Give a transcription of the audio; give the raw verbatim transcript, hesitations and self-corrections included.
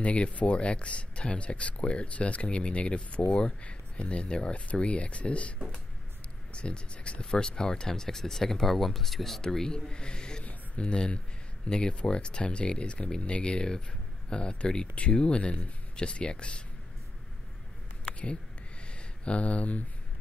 Negative four x times x squared. So that's gonna give me negative four, and then there are three x's. Since it's x to the first power times x to the second power, one plus two is three. And then negative four x times eight is gonna be negative, uh, thirty-two, and then just the x. Okay. Um,